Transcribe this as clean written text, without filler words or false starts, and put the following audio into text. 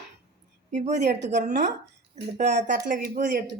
விபூதி எடுத்துக்கிறணும். அந்த தட்டில் விபூதி எடுத்து.